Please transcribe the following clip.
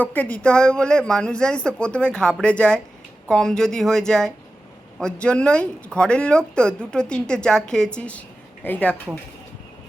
লোককে দিতে হবে বলে মানুষ জানিস তো প্রথমে ঘাবড়ে যায়, কম যদি হয়ে যায়। ওর জন্যই ঘরের লোক তো দুটো তিনটে যা খেয়েছিস। এই দেখো।